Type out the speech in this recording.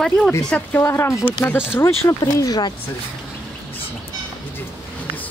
Говорила, 50 килограмм будет, надо срочно приезжать. Смотри. Иди.